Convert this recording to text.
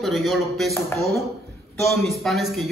Pero yo lo peso todo, todos mis panes que yo